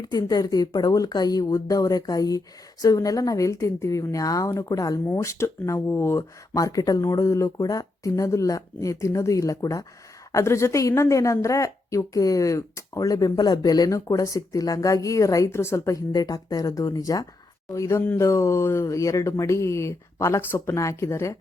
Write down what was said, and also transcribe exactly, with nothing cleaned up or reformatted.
ತಿಂತಾ ಇರ್ತೀವಿ ಪಡವಲಕಾಯಿ, ಉದ್ದ ಅವರೆಕಾಯಿ. ಸೊ ಇವನ್ನೆಲ್ಲ ನಾವು ಎಲ್ಲಿ ತಿಂತೀವಿ? ಇವನ್ನ ಯಾವನು ಕೂಡ ಆಲ್ಮೋಸ್ಟ್ ನಾವು ಮಾರ್ಕೆಟಲ್ಲಿ ನೋಡೋದಿಲ್ಲ ಕೂಡ, ತಿನ್ನೋದಿಲ್ಲ, ತಿನ್ನೋದು ಇಲ್ಲ ಕೂಡ. ಅದ್ರ ಜೊತೆ ಇನ್ನೊಂದೇನೆಂದರೆ ಇವಕ್ಕೆ ಒಳ್ಳೆ ಬೆಂಬಲ ಬೆಲೆನೂ ಕೂಡ ಸಿಗ್ತಿಲ್ಲ. ಹಂಗಾಗಿ ರೈತರು ಸ್ವಲ್ಪ ಹಿಂದೇಟಾಗ್ತಾ ಇರೋದು ನಿಜ. ಇದೊಂದು ಎರಡು ಮಡಿ ಪಾಲಕ್ ಸೊಪ್ಪನ್ನ ಹಾಕಿದ್ದಾರೆ.